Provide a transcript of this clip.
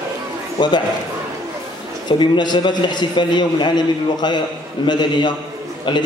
وبعد، فبمناسبة الاحتفال اليوم العالمي بالوقاية المدنية الذي